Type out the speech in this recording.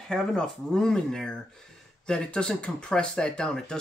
Have enough room in there that it doesn't compress that down. It